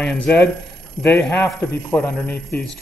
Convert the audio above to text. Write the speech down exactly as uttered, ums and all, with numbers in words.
and Z, they have to be put underneath these.